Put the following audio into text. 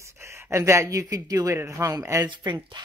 and that you could do it at home. And it's fantastic.